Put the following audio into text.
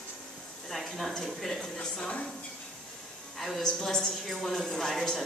But I cannot take credit for this song. I was blessed to hear one of the writers of